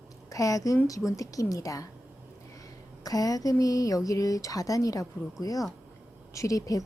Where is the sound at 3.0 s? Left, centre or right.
Left.